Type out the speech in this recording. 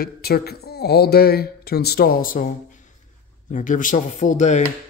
It took all day to install, so give yourself a full day.